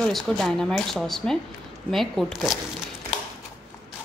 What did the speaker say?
और इसको dynamite sauce में मैं कोट कर दूँगी।